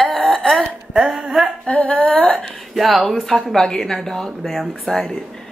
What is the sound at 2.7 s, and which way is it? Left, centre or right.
Speech, centre.